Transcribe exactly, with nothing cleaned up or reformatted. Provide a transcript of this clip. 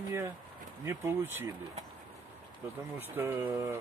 Не получили, потому что.